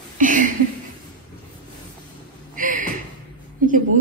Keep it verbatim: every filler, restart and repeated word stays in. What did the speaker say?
이게 뭐?